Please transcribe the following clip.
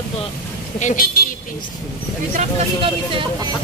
Po. NSTP. May drop kasi kami, sir.